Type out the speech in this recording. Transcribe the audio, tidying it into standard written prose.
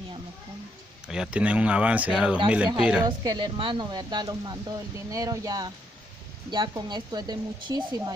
Ya tienen un avance a 2000 lempiras. Gracias a Dios que el hermano, ¿verdad?, los mandó el dinero, ya con esto es de muchísima.